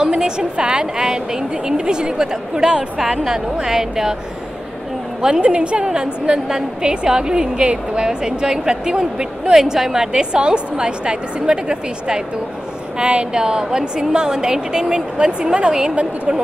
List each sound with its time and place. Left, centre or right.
0.0 s a woman's voice: centre
5.2 s a woman's voice: right
9.5 s a woman's voice: centre